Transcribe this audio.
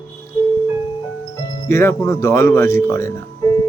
এরা কোনো দলবাজি করে না।